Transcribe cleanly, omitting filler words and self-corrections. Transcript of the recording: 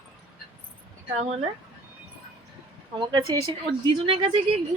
তাহলে আমার কাছে এসে ও দিদুনের কাছে গিয়ে।